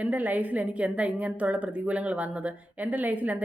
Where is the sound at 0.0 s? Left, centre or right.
Right.